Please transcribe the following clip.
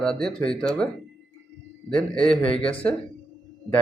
দিয়ে থুয়ে দিতে হবে। দেন এই হয়ে গেছে।